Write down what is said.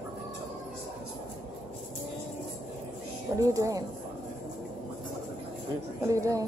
What are you doing? What are you doing?